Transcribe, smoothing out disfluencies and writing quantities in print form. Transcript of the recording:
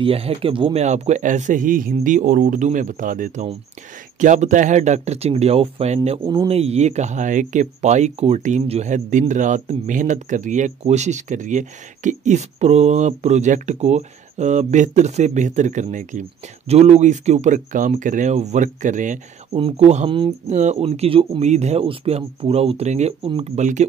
दिया है कि वो मैं आपको ऐसे ही हिंदी और उर्दू में बता देता हूँ। क्या बताया है डॉक्टर चिंगडियाओ फैन ने? उन्होंने ये कहा है कि पाई कोर टीम जो है दिन रात मेहनत कर रही है, कोशिश कर रही है कि इस प्रोजेक्ट को बेहतर से बेहतर करने की। जो लोग इसके ऊपर काम कर रहे हैं, वर्क कर रहे हैं, उनको हम उनकी जो उम्मीद है उस पर हम पूरा उतरेंगे, बल्कि।